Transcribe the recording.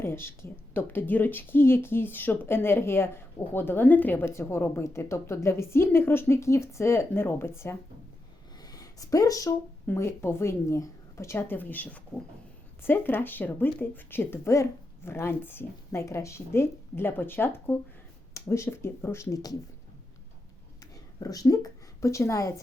Решки, тобто дірочки якісь, щоб енергія уходила, не треба цього робити. Тобто для весільних рушників це не робиться. Спершу ми повинні почати вишивку. Це краще робити в четвер вранці. Найкращий день для початку вишивки рушників. Рушник починається.